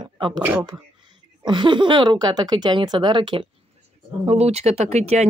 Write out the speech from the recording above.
Опа, опа. Рука так и тянется, да, Ракель? Лучка так и тянется.